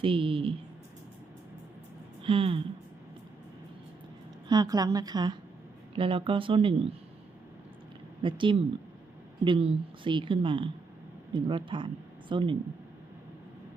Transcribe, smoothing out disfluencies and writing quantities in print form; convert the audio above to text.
4 5 5 ครั้งนะคะ แล้วเราก็โซ่หนึ่ง แล้วจิ้ม ดึง C ขึ้นมา ดึงลวดผ่านโซ่หนึ่ง